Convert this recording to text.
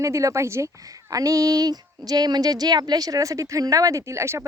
दिलं पाहिजे आणि जे म्हणजे जे आपल्या शरीरासाठी थंडावा देतील अशा.